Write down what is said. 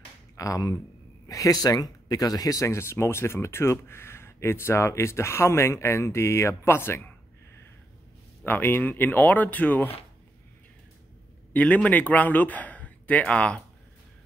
hissing, because the hissing is mostly from the tube. It's the humming and the buzzing. Now, in order to eliminate ground loop, there are